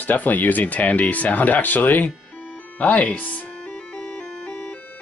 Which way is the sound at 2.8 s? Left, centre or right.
Left.